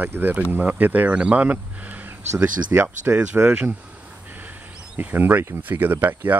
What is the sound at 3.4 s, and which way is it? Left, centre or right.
Speech, right.